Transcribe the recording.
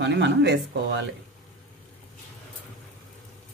మనం వేసుకోవాలి.